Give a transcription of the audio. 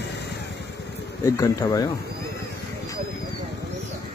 1 घन्टा भयो।